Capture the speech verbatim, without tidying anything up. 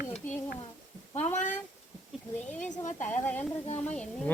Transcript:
மாமா, கிரேவி சும்மா தக தகன்னு இருக்காமா என்ன.